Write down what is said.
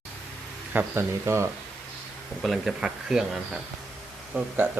ครับตอนนี้ก็ ผมกำลังจะพักเครื่องแล้วนะครับ ก็กะจะ